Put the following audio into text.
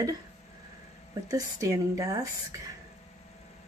With the standing desk.